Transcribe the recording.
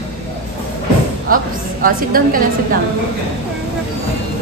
Oops. Oh, sit down ka na, sit down.